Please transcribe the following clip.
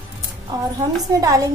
और हम इसमें डालेंगे।